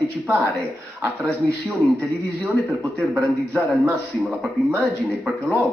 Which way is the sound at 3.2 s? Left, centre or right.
Centre.